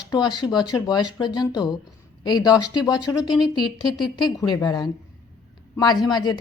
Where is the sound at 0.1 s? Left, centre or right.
Centre.